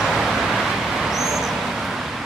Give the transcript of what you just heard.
(no speech)